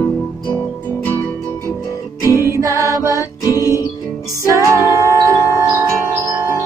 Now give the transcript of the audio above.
Di na mag-iisa.